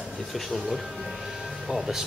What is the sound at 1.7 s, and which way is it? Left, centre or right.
Speech, centre.